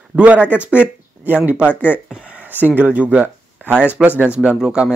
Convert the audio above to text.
Dua raket speed yang dipakai single juga, HS Plus dan 90K.